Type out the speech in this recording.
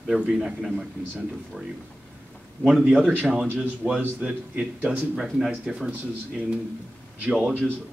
There would be an economic incentive for you. One of the other challenges was that it doesn't recognize differences in geologists.